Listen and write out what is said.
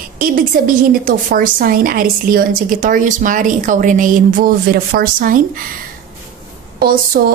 Ibig sabihin nito, fire sign, Aries, Leo, and Sagittarius, maaaring ikaw rin ay involved with a fire sign. Also,